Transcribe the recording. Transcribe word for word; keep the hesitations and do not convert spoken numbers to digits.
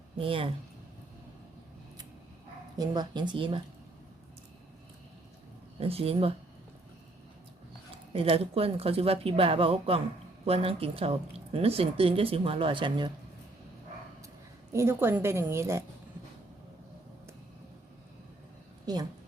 เนี่ย เห็นบ่เห็นสีบ่ เห็นสีบ่ เวลาทุกคนเขาสิว่าพี่บ้าเบากล้องควรนั่งกินข้าวมันสินตื่นจะสิหัวเรอฉันอยู่ นี่ทุกคนเป็นอย่างนี้แหละ อหย่าง